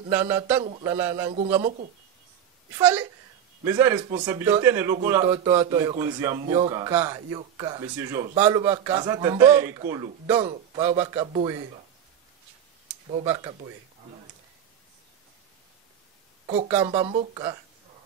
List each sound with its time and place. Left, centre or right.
0.1 s a man's voice: centre
2.8 s a woman's voice: centre
13.3 s a man's voice: centre
16.4 s a woman's voice: centre